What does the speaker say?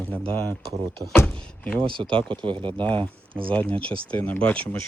Виглядає круто. І ось отак от виглядає задня частина. Бачимо, що